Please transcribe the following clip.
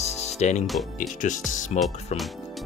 Staining, but it's just smoke from